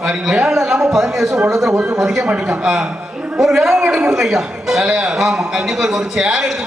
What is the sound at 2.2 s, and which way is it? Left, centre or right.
A man's voice, right.